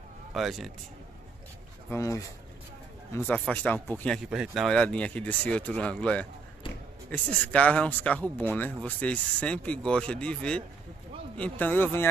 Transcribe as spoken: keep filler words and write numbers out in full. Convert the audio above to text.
Olha, gente. Vamos nos afastar um pouquinho aqui pra gente dar uma olhadinha aqui desse outro ângulo, é. Esses carros são uns carros bons, né? Vocês sempre gostam de ver. Então eu venho.